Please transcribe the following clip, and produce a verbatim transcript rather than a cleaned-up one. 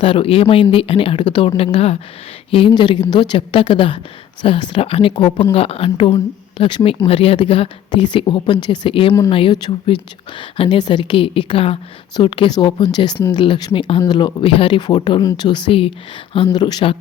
ఏమైంది అని అడుగుతూ ఉండగా, ఏం జరిగిందో చెప్తా కదా సహస్ర అని కోపంగా అంటూ లక్ష్మి మర్యాదగా తీసి ఓపెన్ చేసి ఏమున్నాయో చూపించు అనేసరికి ఇక suit case open చేస్తుంది లక్ష్మి. అందులో విహారీ ఫోటోలను చూసి అందరూ షాక్.